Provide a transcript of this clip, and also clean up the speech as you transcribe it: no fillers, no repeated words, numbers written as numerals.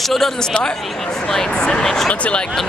Show doesn't start until like